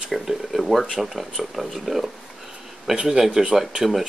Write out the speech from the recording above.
It's gonna do. It works sometimes, sometimes it don't. Makes me think there's like too much.